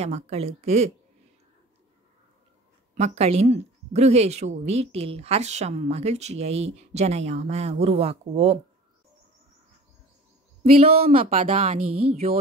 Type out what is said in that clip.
மக்களுக்கு, மக்களின் கிருஹேஷு வீட்டில் ஹர்ஷம் மகிழ்ச்சியை ஜனயாம உருவாக்குவோம். விலோம பதானி.